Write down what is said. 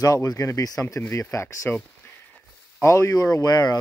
Result was going to be something to the effect. So all you are aware of.